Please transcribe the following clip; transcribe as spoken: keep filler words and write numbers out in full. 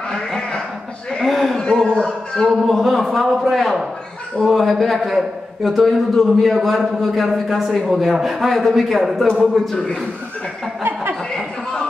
Ô, ô, Mohan, fala pra ela. Ô, Rebeca, eu tô indo dormir agora porque eu quero ficar sem ruga. Ela, ah, eu também quero, então eu vou contigo. Gente, eu vou.